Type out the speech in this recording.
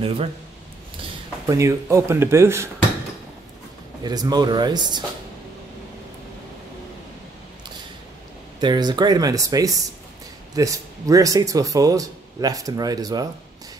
Maneuver. When you open the boot, it is motorized. There is a great amount of space. This rear seats will fold left and right as well.